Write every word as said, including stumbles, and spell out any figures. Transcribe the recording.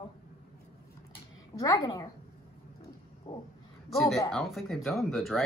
Dragonair. Cool. See, they, I don't think they've done the Dragon.